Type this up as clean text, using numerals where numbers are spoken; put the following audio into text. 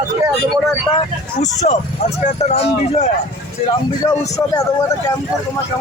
আজকে এত বড় একটা উৎসব, আজকে একটা রাম বিজয়া, সেই রাম বিজয়া উৎসবে এত বড় একটা ক্যাম্প করে তোমার কেমন?